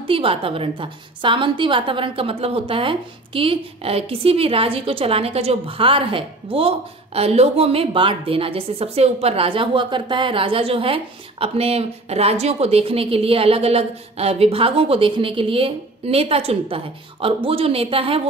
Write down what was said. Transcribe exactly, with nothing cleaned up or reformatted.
वातावरण था। सामंती वातावरण का मतलब होता है कि किसी भी राज्य को चलाने का जो भार है वो लोगों में बांट देना। जैसे सबसे ऊपर राजा हुआ करता है, राजा जो है अपने राज्यों को देखने के लिए, अलग अलग विभागों को देखने के लिए नेता चुनता है और वो जो नेता है वो।